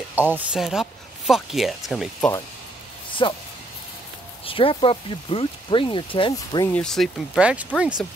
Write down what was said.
All set up. Fuck yeah, it's gonna be fun. So, strap up your boots, bring your tents, bring your sleeping bags, bring some